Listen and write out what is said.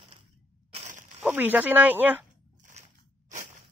Kok bisa sih naiknya?